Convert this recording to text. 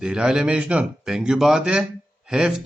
Leyla ile Mecnun, Bengübade, Heft.